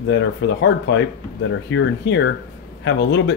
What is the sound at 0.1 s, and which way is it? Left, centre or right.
Speech, left.